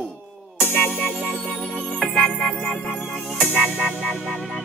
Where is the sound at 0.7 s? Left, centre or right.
Left.